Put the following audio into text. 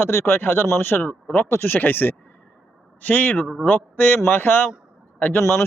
কয়েক হাজার মানুষের রক্ত চুষে খাইছে। সেই রক্তে মাখা একজন মানুষ।